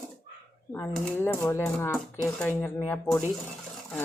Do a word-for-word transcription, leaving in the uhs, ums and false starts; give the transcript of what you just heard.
നല്ല പോലെ അങ്ങ് ആക്കി കഴിഞ്ഞിട്ടുണ്ടെങ്കിൽ ആ പൊടി.